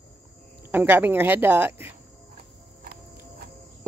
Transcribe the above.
I'm grabbing your head, duck.